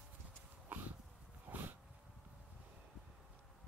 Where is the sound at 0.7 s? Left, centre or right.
Right.